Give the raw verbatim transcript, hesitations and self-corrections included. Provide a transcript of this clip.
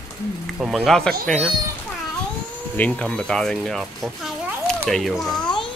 तो मंगा सकते हैं, लिंक हम बता देंगे आपको, चाहिए होगा।